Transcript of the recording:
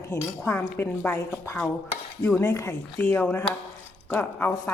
เห็นความเป็นใบกะเพราอยู่ในไข่เจียวนะคะ ก็เอาใส่